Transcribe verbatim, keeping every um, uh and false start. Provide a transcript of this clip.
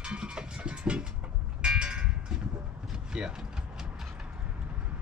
Yeah.